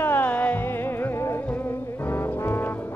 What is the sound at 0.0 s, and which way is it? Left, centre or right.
Music, left.